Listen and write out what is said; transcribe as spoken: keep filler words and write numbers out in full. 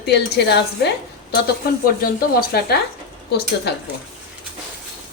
তেল ছেড়ে আসবে ততক্ষণ পর্যন্ত মশলাটা কষতে থাকবো।